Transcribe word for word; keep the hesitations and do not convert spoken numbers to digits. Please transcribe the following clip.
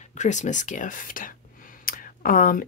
Christmas gift. Um,